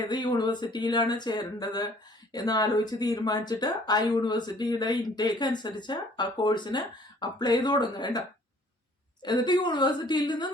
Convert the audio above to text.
ഏത് യൂണിവേഴ്സിറ്റിയിലാണ് ചേരേണ്ടത് എന്ന് ആലോചിച്ച് തീരുമാനിച്ചിട്ട് ആ യൂണിവേഴ്സിറ്റിയുടെ ഇൻടേക്ക് അനുസരിച്ച് ആ കോഴ്സിന് അപ്ലൈ ചെയ്ത് തുടങ്ങുക കേട്ടോ. എന്നിട്ട് യൂണിവേഴ്സിറ്റിയിൽ നിന്ന്